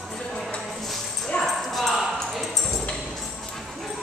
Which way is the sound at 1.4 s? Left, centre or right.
Centre.